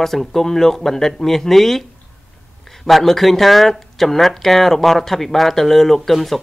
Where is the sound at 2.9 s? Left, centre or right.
Centre.